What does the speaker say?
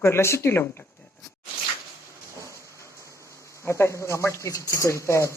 कुकरला शिट्टी लावून टाकते आता. आता हे बघा, मटकीची खिचडी तयार.